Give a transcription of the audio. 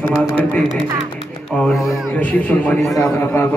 समाप्त करते हैं और रशीद सुलमानी साहब।